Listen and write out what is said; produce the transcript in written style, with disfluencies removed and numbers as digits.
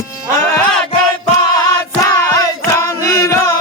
আগায় পাছায় চন্দ্র।